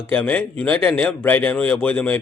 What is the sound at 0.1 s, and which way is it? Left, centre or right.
Speech, centre.